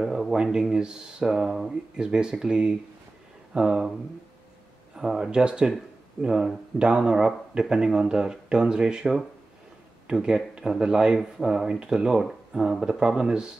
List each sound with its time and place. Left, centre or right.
0.0 s speech: centre
4.9 s speech: centre
10.2 s speech: centre